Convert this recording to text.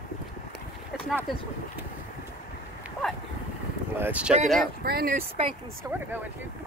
It's not this week. But let's check it out. Brand new spanking store to go into.